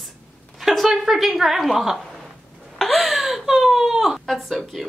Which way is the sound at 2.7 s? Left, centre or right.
Centre.